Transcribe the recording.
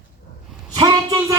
산업전사.